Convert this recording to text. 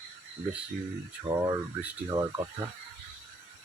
বেশি ঝড় বৃষ্টি হওয়ার কথা।